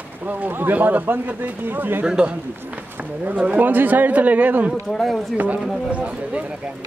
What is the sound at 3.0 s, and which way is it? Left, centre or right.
Speech, right.